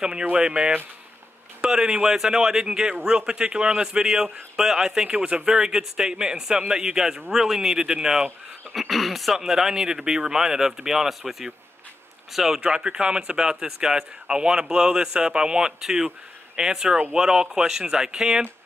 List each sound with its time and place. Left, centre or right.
0.0 s a man's voice: centre
12.5 s a man's voice: centre